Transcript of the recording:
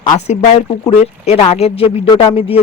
আসিফ ভাইয়ের পুকুরের এর আগের যে ভিডিওটা আমি দিয়ে।